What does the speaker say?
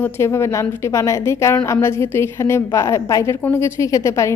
হচ্ছে এভাবে নান রুটি বানায় দিই, কারণ আমরা যেহেতু এখানে বাইরের কোনো কিছুই খেতে পারি।